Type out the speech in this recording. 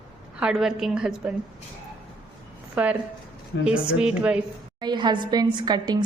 Hard working husband for his sweet wife. My husband's cutting.